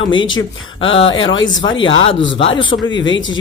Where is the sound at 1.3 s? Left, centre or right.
Left.